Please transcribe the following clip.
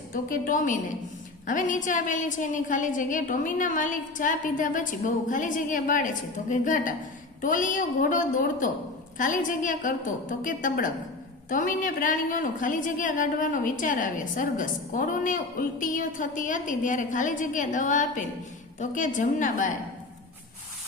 તો કે ટોમીને. હવે નીચે આપેલી છે એની ખાલી જગ્યા. ટોમીના માલિક ચા પીધા પછી બહુ ખાલી જગ્યા પાડે છે. તો કે ઘાટા. ટોલીયો ઘોડો દોડતો ખાલી જગ્યા કરતો. તો કે તબડક. ટોમીને પ્રાણીઓનું ખાલી જગ્યા કાઢવાનો વિચાર આવ્યો. સરઘસ. કોળુને ઉલટીઓ થતી હતી ત્યારે ખાલી જગ્યા દવા આપેલી. તો કે જમનાબાએ.